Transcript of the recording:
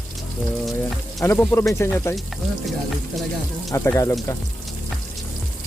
So, ayan. Ano pong probinsya niyo, Tay? Ah, Tagalog talaga ako. Ah, Tagalog ka.